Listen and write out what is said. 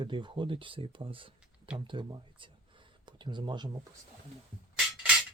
Сюди входить в цей паз, там тримається. Потім змажемо, поставимо.